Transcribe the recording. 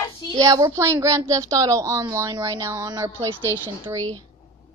Yeah, we're playing Grand Theft Auto Online right now on our PlayStation 3.